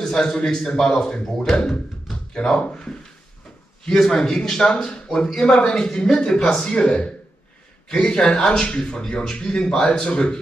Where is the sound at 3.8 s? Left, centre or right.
Centre.